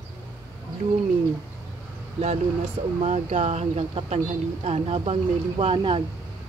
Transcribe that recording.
Blooming, lalo na sa umaga hanggang katanghalian habang may liwanag.